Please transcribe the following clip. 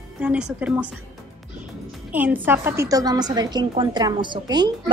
Vean eso, qué hermosa. En zapatitos vamos a ver qué encontramos, ¿ok?